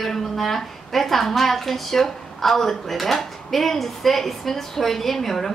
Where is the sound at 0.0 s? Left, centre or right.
Centre.